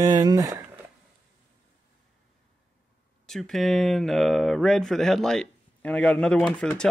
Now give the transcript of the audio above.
Two pin red for the headlight, and I got another one for the tail.